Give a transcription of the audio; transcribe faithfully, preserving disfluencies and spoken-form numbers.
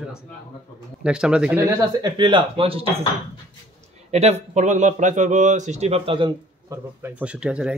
Next আমরা দেখি। Next আছে Aprilia one sixty CC. এটা পড়বো তোমার প্রাইস পড়বো sixty five thousand পড়বো প্রাইস। পঁয়ষট্টি হাজার।